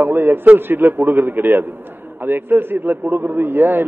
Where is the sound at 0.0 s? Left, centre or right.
Right.